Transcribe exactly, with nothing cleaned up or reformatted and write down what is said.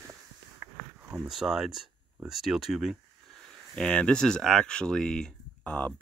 on the sides with steel tubing. And this is actually uh,